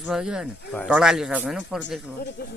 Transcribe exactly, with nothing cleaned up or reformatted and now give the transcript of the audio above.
भयो कि भएन? तडाले सकेन, परदेश भयो।